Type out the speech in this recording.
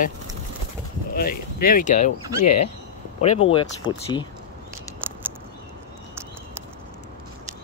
There we go. Yeah. Whatever works, Footsie.